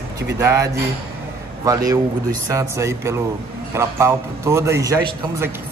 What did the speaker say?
Atividade. Valeu, Hugo dos Santos, aí pela pauta toda. E já estamos aqui.